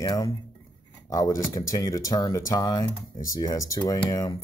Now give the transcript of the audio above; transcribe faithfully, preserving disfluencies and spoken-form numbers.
M, I would just continue to turn the time. You see it has two A M,